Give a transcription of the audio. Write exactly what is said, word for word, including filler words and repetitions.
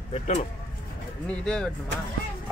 வெட்டணும். இன்னும் இதே வெட்டணுமா?